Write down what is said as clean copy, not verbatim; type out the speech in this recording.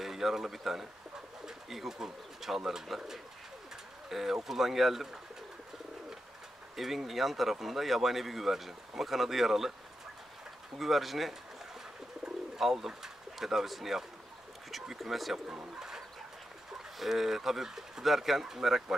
Yaralı bir tane. İlkokul çağlarında. Okuldan geldim. Evin yan tarafında yabani bir güvercin. Ama kanadı yaralı. Bu güvercini aldım. Tedavisini yaptım. Küçük bir kümes yaptım onu. Tabii bu derken merak başladı.